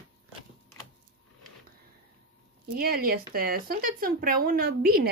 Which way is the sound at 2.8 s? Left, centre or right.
Right.